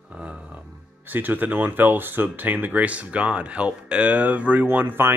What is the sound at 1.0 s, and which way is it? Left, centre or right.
Speech, right.